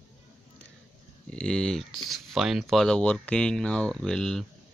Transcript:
It's fine for the working. Now we'll